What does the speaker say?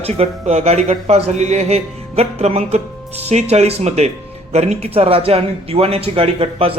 गाडी गटपास झालेली आहे. गट क्रमांक 46 मध्ये घरनिकीचा राजा आणि दिवाण्याची गाडी गटपास.